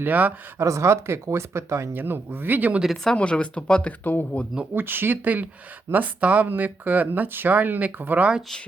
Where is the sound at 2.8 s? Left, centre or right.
Centre; by 4.5 s left.